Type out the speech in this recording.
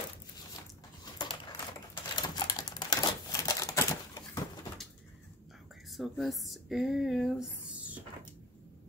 Okay, so this is